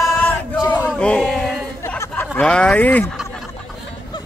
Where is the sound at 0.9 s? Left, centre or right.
Centre.